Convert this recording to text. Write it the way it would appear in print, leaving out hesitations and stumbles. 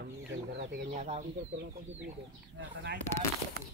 Ganda rati kanya tao.